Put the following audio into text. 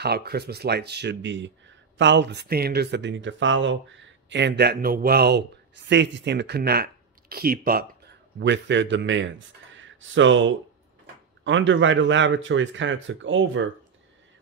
How Christmas lights should be followed, the standards that they need to follow, and that Noel safety standard could not keep up with their demands. So Underwriter Laboratories kind of took over.